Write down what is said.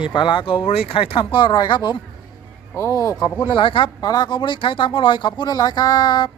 ปลาร้าโกโบริใครทำก็อร่อยครับผม โอ้ขอบคุณหลาย ๆ ครับปลาร้าโกโบริใครทำก็อร่อยขอบคุณหลาย ๆ ครับ